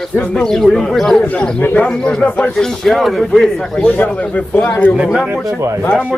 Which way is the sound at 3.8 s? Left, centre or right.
Left.